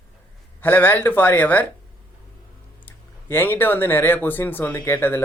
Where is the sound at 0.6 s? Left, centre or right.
Left.